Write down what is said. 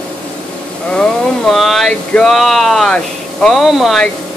Oh my gosh. Oh my.